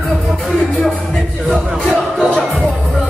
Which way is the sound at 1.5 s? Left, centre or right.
Centre.